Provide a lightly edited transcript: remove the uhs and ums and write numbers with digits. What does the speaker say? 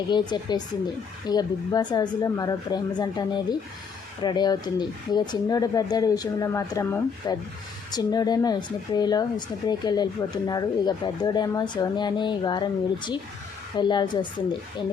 తెగే చెప్పేస్తుంది. ఇక big boss హౌస్లో మరో ప్రేమ జంట అనేది రెడీ అవుతుంది. ఇక చిన్నోడు పెద్దోడు విషయంలో మాత్రము చిన్నోడేమో విష్ణుప్రియకి వెళ్ళిపోతున్నాడు. ఇక పెద్దోడేమో సోనియాని ఈ వారం విడిచి వెళ్ళాల్సి వస్తుంది.